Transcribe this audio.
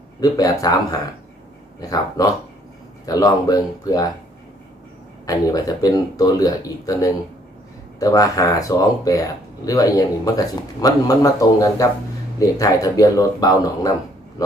หรือ835นะครับเนาะ ก็ลองเบิ่งเพื่อ อันนี้มันจะเป็นตัวเลือกอีกตัวหนึ่ง แต่ว่า528หรือว่าอีกอย่างนี้มันก็สิมันมาตรงกันกับเลขท้ายทะเบียนรถเบาหนองนำ